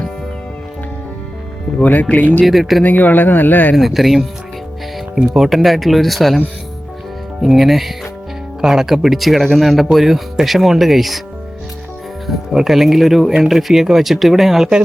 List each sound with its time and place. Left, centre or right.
1.8 s speech: left
2.4 s speech: centre
2.8 s speech: left
3.8 s speech: centre
7.4 s speech: centre
12.3 s speech: centre